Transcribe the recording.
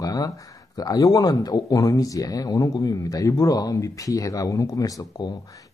요거는 온음이지. 온음 꾸밈입니다. 일부러 미피해가 온음 꾸미를 썼고.